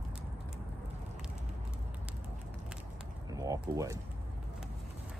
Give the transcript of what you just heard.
And walk away.